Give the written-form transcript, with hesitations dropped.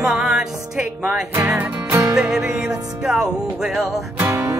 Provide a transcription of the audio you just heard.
On, just take my hand, baby, let's go. We'll